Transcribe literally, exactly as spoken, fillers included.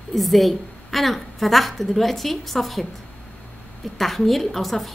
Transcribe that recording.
إزاي؟ أنا فتحت دلوقتي صفحة التحميل أو صفحة.